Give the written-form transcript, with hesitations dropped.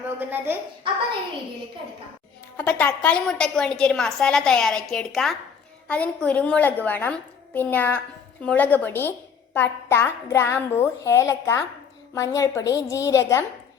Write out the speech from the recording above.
പോകുന്നത്. അപ്പം നേരെ വീഡിയോയിലേക്ക് കടക്കാം. അപ്പോൾ തക്കാളി മുട്ടയ്ക്ക് വേണ്ടിയിട്ട് ഒരു മസാല തയ്യാറാക്കി എടുക്കാം. അതിന് കുരുമുളക് വേണം, പിന്നെ മുളക് പൊടി, പട്ട, ഗ്രാമ്പു, ഏലക്ക, മഞ്ഞൾപ്പൊടി, ജീരകം.